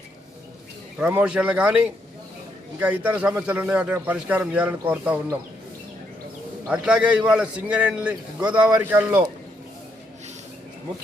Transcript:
ప్రమోషన్లు కానీ ఇంకా ఇతర సమస్యలు ఉన్నాయంటే పరిష్కారం చేయాలని కోరుతూ ఉన్నాం. అట్లాగే ఇవాళ సింగరేణి గోదావరిఖనిలో.